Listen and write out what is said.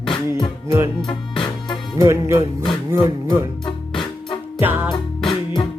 มีเงิน เงิน เงิน เงิน เงิน เงิน จากมี